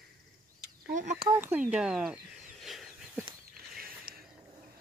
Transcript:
I want my car cleaned up.